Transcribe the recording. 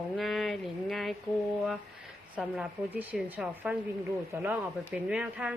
ง่ายเล่นง่ายกลัว สำหรับผู้ที่ชื่นชอบฟันวิ่งรูดก็ลองเอาไปเป็นแนวทาง